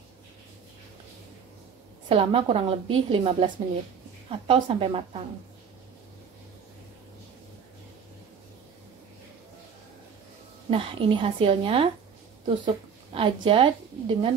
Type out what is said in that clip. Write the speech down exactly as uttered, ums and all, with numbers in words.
Selama kurang lebih lima belas menit atau sampai matang. Nah, ini hasilnya. Tusuk aja dengan